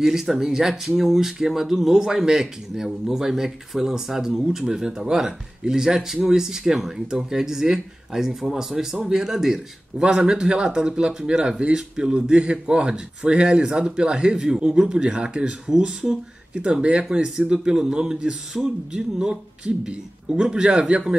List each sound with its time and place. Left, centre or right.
0.0 s speech: centre
9.9 s a man's voice: centre